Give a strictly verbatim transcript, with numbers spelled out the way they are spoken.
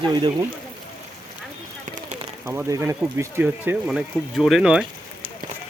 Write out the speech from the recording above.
ওই দেখুন, আমাদের এখানে খুব বৃষ্টি হচ্ছে, মানে খুব জোরে নয়।